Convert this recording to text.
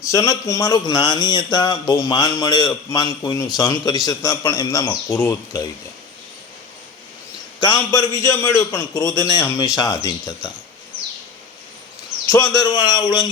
સનત કુમારો જ્ઞાની હતા, બહુ માન મળે, અપમાન કોઈનું સહન કરી શકતા, પણ એમનામાં ક્રોધ કરી ગયા. કામ પર વિજય મળ્યો, પણ ક્રોધને હંમેશા આધીન થતા. છ દરવાળા ઓળંગી.